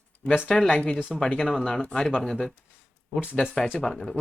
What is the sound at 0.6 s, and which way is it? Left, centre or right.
Speech, left.